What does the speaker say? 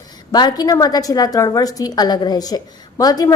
બાળકીના માતા છેલ્લા 3 વર્ષથી અલગ રહે છે. મળતી.